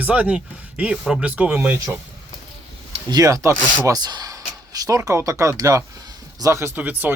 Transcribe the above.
Задній і проблисковий маячок. Є також у вас шторка отака для захисту від сонця.